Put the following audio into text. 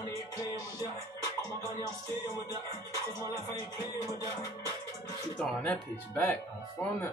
She throwing that bitch back on phone.